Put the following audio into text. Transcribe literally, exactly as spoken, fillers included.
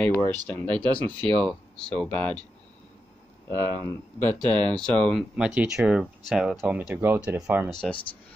Worse than it doesn't feel so bad. Um, but uh, so my teacher told me to go to the pharmacist.